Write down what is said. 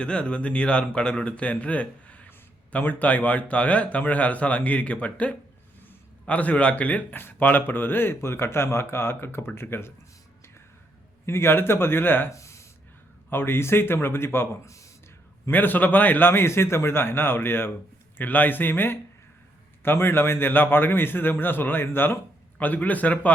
அது வந்து நீராரும் கடலுடுத்த என்று தமிழ்த்தாய் வாழ்த்தாக தமிழக அரசால் அங்கீகரிக்கப்பட்டு அரசு விழாக்களில் பாடப்படுவது இப்போது கட்டாயமாக ஆக்கப்பட்டிருக்கிறது. இன்றைக்கி அடுத்த பதிவில் அவருடைய இசை தமிழை பற்றி பார்ப்போம். மேலே சொல்லப்போனால் எல்லாமே இசை தமிழ் தான். ஏன்னா அவருடைய எல்லா இசையுமே தமிழில் அமைந்த எல்லா பாடல்களும் இசை தமிழ் தான் சொல்லலாம். இருந்தாலும் அதுக்குள்ளே சிறப்பாக.